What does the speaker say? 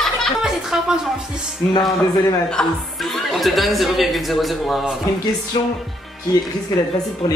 Moi j'ai 3 points, j'en fiche. Non, désolé ma puce. On te donne 0,001. Une question qui risque d'être facile pour les